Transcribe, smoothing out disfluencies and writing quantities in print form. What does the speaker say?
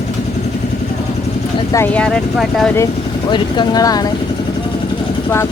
തയ്യാറെടുപ്പായിട്ട് അവർ ഒരുക്കങ്ങളാണ്. അപ്പോൾ ആ.